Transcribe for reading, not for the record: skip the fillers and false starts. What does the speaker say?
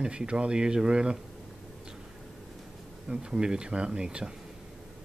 If you'd rather use a ruler, it'll probably come out neater.